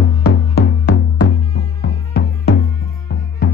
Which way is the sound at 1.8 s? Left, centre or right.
Left.